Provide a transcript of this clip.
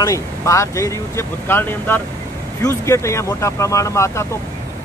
પાણી બહાર જઈ રહ્યું છે. ભૂતકાળની અંદર ફ્યુઝ ગેટ અહીંયા મોટા પ્રમાણમાં હતા, તો